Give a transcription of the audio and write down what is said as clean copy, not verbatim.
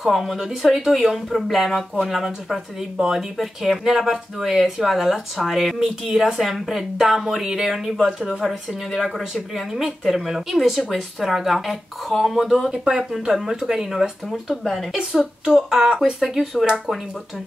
Comodo. Di solito io ho un problema con la maggior parte dei body perché nella parte dove si va ad allacciare mi tira sempre da morire, ogni volta devo fare il segno della croce prima di mettermelo. Invece questo, raga, è comodo e poi appunto è molto carino, veste molto bene e sotto ha questa chiusura con i bottoncini.